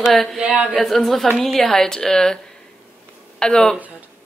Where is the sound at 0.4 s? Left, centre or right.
Right.